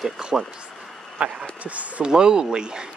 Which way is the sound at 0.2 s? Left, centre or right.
Right.